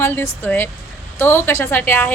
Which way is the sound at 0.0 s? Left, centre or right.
Left.